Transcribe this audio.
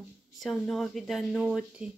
São 9 da noite.